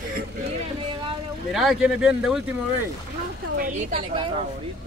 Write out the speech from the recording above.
Miren, he llegado de último. Mirá quiénes vienen de último, ve. Ah, favorita, pues.